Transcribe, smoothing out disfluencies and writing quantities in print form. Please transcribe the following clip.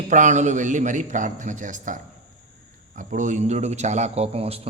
ప్రాణులు వెళ్ళి మరీ ప్రార్థన చేస్తారు. అప్పుడు ఇంద్రుడికి చాలా కోపం వస్తుంది.